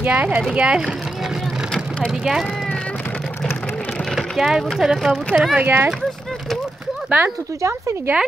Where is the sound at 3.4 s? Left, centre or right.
Centre.